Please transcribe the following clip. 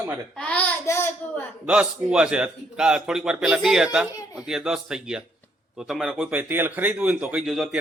તમારે? હા, 10 કુવા. 10 કુવા છે. થોડીક વાર પેલા બે હતા, અત્યારે 10 થઈ ગયા. તો તમારે કોઈ પાસે તેલ ખરીદવું હોય ને તો કહી દેજો. અત્યારે.